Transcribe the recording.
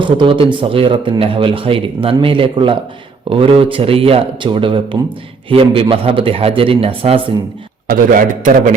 ഖുതുവത്തിൻ സഗീറത്തിൻ നഹവൽ ഖൈരി, നന്മയിലേക്കുള്ള ഓരോ ചെറിയ ചുവടുവെപ്പും ഹിയം B മസാബത്തി ഹജരിൻ assassin, അതൊരു അടിത്തറ പണി.